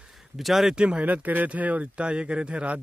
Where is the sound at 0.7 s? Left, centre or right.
Right.